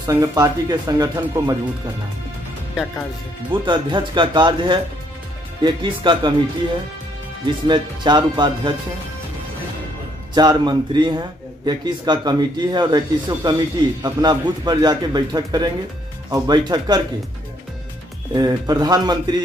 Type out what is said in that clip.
Party के संगठन को मजबूत करना है। क्या कार्य है? बूथ अध्यक्ष का कार्य है, 21 का कमेटी है जिसमें 4 उपाध्यक्ष हैं, 4 मंत्री हैं, 21 का कमेटी है और 21 कमेटी अपना बूथ पर जाके बैठक करेंगे और बैठक करके प्रधानमंत्री।